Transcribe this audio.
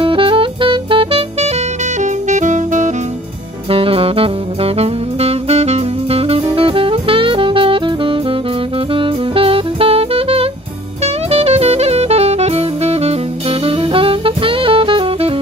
(no speech)